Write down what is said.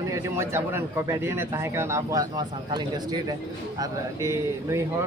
ᱩᱱᱤ ᱟᱹᱰᱤ ᱢᱚᱡᱽ ᱟᱵᱚᱨᱮᱱ ᱠᱚᱢᱮᱰᱤᱭᱟᱱ ᱮ ᱛᱟᱦᱮᱸ ᱠᱟᱱᱟ ᱟᱵᱚᱣᱟᱜ ᱱᱚᱣᱟ ᱥᱟᱱᱛᱟᱲ ᱤᱱᱰᱟᱥᱴᱨᱤ ᱨᱮ᱾ ᱟᱨ ᱟᱹᱰᱤ ᱱᱩᱭ ᱦᱚᱲ।